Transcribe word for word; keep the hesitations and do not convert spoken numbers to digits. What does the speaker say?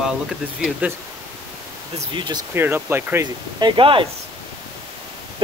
Wow, look at this view. This, this view just cleared up like crazy. Hey guys!